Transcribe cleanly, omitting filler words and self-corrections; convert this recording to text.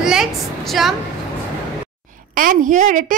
Let's jump. And here it